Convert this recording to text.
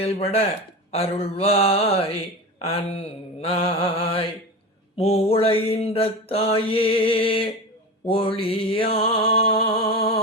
செயல்பட அருள்வாய் அன்னாய். மூவுலகின்ற தாயே ஒளியா.